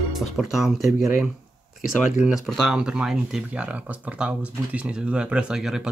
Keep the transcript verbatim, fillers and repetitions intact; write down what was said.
Pasportavom taip gerai. Kai savaitgalį nesportavom, pirmadienį taip gera pasportavus būti, jūs neįsivaizduojat, presą gerai.